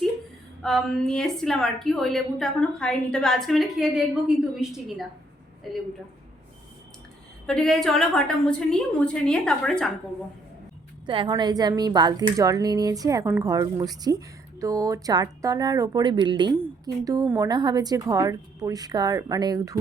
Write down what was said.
নিয়ে এসেছিলাম আর কি, ওই লেবুটা এখনো খাইনি, তবে আজকে আমি খেয়ে দেখবো কিন্তু মিষ্টি কিনা এই লেবুটা। তো ঠিক আছে, চলো ঘরটা মুছে নিয়ে তারপরে চান করবো। তো এখন এই যে আমি বালতি জল নিয়ে নিয়েছি, এখন ঘর মুছছি। তো চারতলার ওপরে বিল্ডিং, কিন্তু মনে হবে যে ঘর পরিষ্কার, মানে।